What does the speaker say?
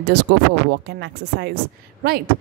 Just go for a walk and exercise, right?